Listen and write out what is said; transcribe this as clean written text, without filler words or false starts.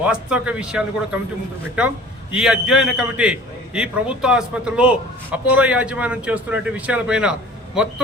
వాస్తవిక విషయాలను కూడా కమిటీ ముందు పెట్టాం. ఈ అధ్యయన కమిటీ ఈ ప్రభుత్వ ఆసుపత్రిలో అపోలో యాజమాన్యం చేస్తున్నటువంటి విషయాలపైన మొత్తం.